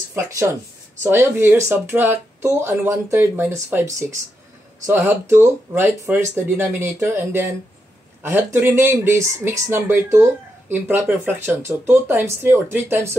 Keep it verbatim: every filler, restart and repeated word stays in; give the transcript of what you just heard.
Fraction. So I have here subtract two and one third minus five six. So I have to write first the denominator, and then I have to rename this mixed number to improper fraction. So two times three or three times